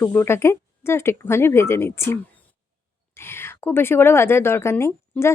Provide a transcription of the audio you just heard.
টুকরোটাকে just একটুখানি ভেজে নিচ্ছি। খুব বেশি করে ভাজার দরকার নেই, জাস্ট।